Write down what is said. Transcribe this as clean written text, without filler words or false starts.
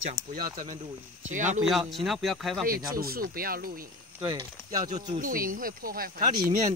讲不要在那边露营，请他不要开放给人家露营。住宿不要露营。对，要就住宿。露营会破坏环境。它里面。